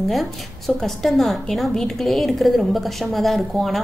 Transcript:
So கஷ்டம்தான், ஏன்னா வீட்டுக்குள்ளேயே இருக்கிறது ரொம்ப கஷ்டமாக தான் இருக்கும். ஆனால்